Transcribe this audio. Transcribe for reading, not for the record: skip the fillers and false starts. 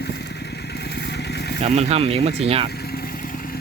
ถ้ามันห้ำอีกมันสิยาก